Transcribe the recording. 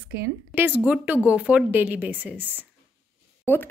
Skin. It is good to go for daily basis. Both.